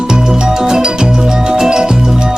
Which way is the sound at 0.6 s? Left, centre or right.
Centre.